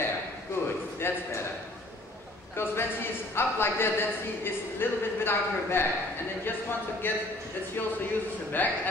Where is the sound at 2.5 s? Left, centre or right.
Left.